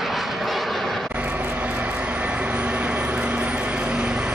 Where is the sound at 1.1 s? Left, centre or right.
Right.